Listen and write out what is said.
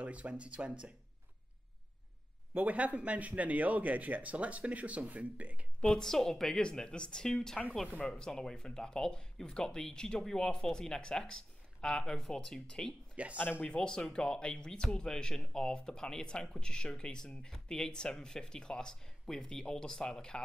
Early 2020. Well, we haven't mentioned any O-gauge yet, so let's finish with something big. Well, it's sort of big, isn't it? There's two tank locomotives on the way from Dapol. You've got the GWR 14XX at 042T. Yes. And then we've also got a retooled version of the Pannier tank, which is showcasing the 8750 class with the older style of cab.